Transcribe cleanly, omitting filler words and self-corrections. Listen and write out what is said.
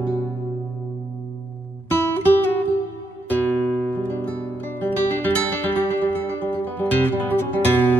(no speech)